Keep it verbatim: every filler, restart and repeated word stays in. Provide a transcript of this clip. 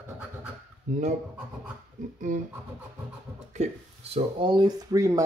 Nope. Mm-mm. Okay, so only three.